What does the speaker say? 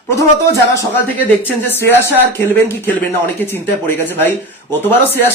প্রথমত যারা সকাল থেকে দেখছেন যে শ্রেয়াস আয়ার খেলবেন কি খেলবেন না, অনেকে চিন্তায় পড়ে গেছে ভাই, গতবারও শ্রেয়াস